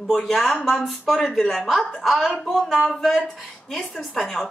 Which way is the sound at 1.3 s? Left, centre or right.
Centre.